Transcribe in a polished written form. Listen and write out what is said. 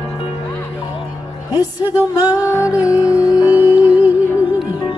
E se domani.